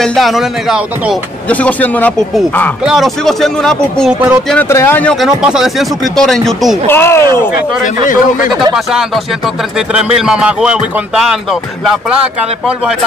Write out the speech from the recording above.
Verdad, no le he negado, Tato. Yo sigo siendo una pupú. Claro, sigo siendo una pupú, pero tiene 3 años que no pasa de 100 suscriptores en YouTube. ¡Oh! Suscriptores en YouTube, ¿qué te está pasando? 133,000 mamagüevo y contando. La placa de polvo se está